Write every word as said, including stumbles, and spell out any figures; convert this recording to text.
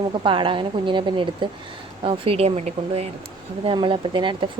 നമുക്ക് പാടാ. അങ്ങനെ കുഞ്ഞിനെ പിന്നെ എടുത്ത് ഫീഡ് ചെയ്യാൻ വേണ്ടി കൊണ്ടുപോയായിരുന്നു. അപ്പോൾ നമ്മൾ അപ്പോഴത്തേനും അടുത്ത.